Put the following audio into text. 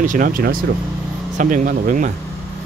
지나면 지날수록 300만, 500만.